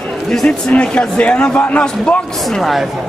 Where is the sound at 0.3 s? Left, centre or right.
Centre.